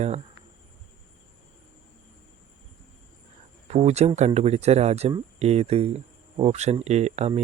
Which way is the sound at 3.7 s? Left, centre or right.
Right.